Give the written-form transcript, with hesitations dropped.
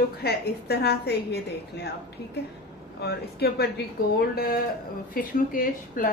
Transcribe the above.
Look है इस तरह से, ये देख लें आप, ठीक है। और इसके ऊपर जी gold fish Mukesh plus.